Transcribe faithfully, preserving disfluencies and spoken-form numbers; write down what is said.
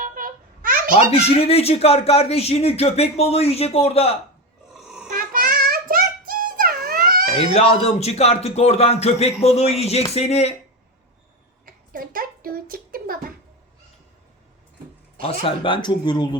Kardeşini de çıkar, kardeşini, köpek balığı yiyecek orada. Baba çok güzel. Evladım çık artık oradan, köpek balığı yiyecek seni. Dur dur dur, çıktım baba. Asel ben çok yoruldum.